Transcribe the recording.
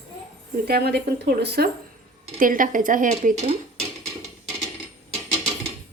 त्यामध्ये पण थोडंसं तेल टाकायचं आहे आपल्या इथं.